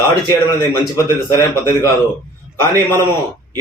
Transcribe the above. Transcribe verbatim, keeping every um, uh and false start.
దాడి చేయడం అనేది మంచి పద్ధతి, సరైన పద్ధతి కాదు. కానీ మనము.